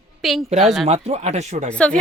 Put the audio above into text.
Pink price মাত্র 2800 টাকা।